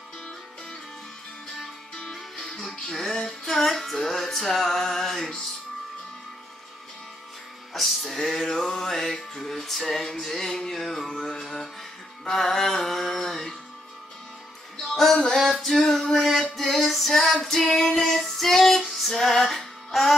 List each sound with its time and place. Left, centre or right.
2.3 s music: centre
7.7 s music: centre
14.8 s a sound: centre
16.5 s music: centre
17.6 s child singing: centre
19.1 s music: centre